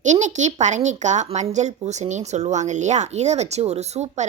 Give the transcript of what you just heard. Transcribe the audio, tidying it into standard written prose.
இன்றைக்கி பரங்கிக்காய் மஞ்சள் பூசணின்னு சொல்லுவாங்க இல்லையா, இதை வச்சு ஒரு சூப்பர்.